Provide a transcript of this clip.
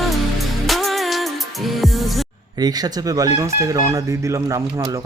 রিক্সা চেপে বালিগঞ্জ থেকে রওনা দিয়ে দিলাম নামখানা।